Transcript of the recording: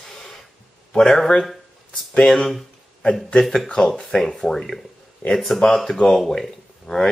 Whatever it's been a difficult thing for you, it's about to go away, right?